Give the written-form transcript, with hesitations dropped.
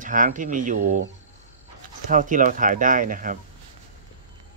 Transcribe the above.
ช้างที่มีอยู่ เท่าที่เราถ่ายได้นะครับ